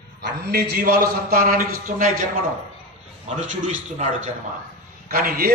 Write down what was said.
అన్ని జీవాలు సంతానానికి ఇస్తున్నాయి జన్మను, మనుషుడు ఇస్తున్నాడు జన్మ. కానీ ఏ